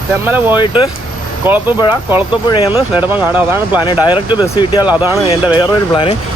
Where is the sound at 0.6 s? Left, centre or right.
Centre.